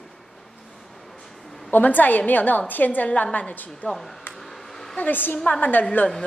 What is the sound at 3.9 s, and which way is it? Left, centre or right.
Speech, centre.